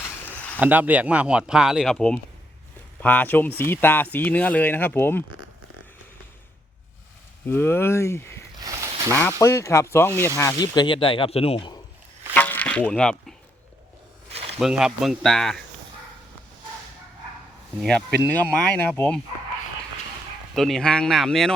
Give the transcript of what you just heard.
อันดับแรกมาหอดพาเลยครับผม พาชมสีตาสีเนื้อเลยนะครับผม เอ้ย หนาปื้อครับ2 เมตร 50ก็เฮ็ดได้ครับสนุ พูนครับ เบิ้งครับเบิ้งตา นี่ครับเป็นเนื้อไม้นะครับผม ตัวนี้ห่างน้ำแน่นอน